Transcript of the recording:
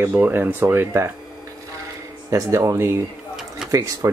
Cable and solder it back. That's the only fix for